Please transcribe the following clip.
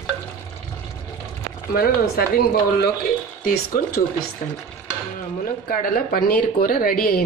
మనం సర్వింగ్ బౌల్లోకి తీసుకొని చూపిస్తాను. మునక్కాడల పన్నీర్ కూర రెడీ అయింది.